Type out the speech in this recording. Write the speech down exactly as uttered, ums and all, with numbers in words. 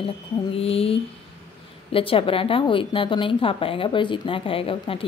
रखूँगी लच्छा पराठा, वो इतना तो नहीं खा पाएगा पर जितना खाएगा उतना ठीक।